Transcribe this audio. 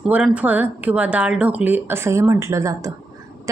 वरणफळ किंवा डाळ ढोकली असंही म्हटलं जातं.